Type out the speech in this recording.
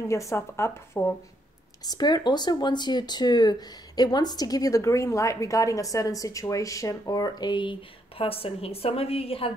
Yourself up for. Spirit also wants you to, it wants to give you the green light regarding a certain situation or a person here. Some of you, you have